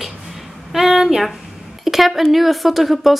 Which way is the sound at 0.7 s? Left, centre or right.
Centre.